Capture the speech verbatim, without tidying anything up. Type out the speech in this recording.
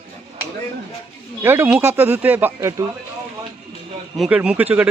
একটু মুখ হাতটা ধুতে বা- একটু মুখের মুখে চোখে।